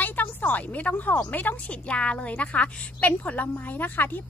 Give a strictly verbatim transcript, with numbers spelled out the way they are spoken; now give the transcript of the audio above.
ไม่ต้องสอยไม่ต้องห่อไม่ต้องฉีดยาเลยนะคะ เป็นผลไม้นะคะที่